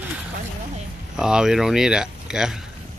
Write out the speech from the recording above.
อ๋ออยู่ตรงนี้แหละแก